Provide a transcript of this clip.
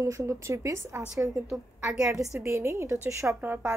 সুন্দর সুন্দর three piece. আজকে কিন্তু আগে অ্যাড্রেসটা দিয়ে নিই। এটা হচ্ছে শপ নম্বর 5।